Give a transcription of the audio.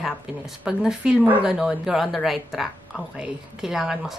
Happiness. Pag na-feel mong ganon, you're on the right track. Okay, kailangan mas